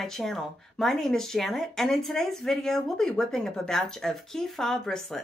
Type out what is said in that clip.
My channel. My name is Janet, and in today's video we'll be whipping up a batch of Keefah Bristlets.